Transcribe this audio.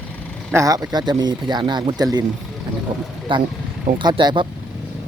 นะครับก็จะมีพญานาคมุจลินอันนี้ผมตั้งผมเข้าใจเพราะ